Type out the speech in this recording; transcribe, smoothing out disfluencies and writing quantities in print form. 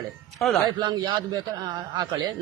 ಹೌದಾ? Life long ಯಾವ್ದು ಬೇಕಾ ಹಾಕೊಳ್ಳಿ.